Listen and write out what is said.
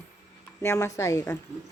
แนวมาใส่ก่อน